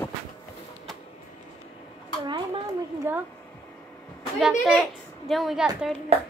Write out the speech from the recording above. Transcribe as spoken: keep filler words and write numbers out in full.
All right, Mom, we can go. We thirty got minutes. Then we got thirty minutes.